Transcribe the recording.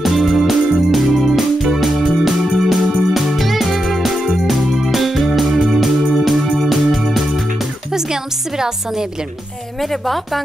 Özge Hanım, sizi biraz tanıyabilir miyiz? Merhaba, ben